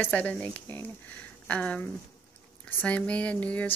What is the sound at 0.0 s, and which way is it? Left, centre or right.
Speech, centre.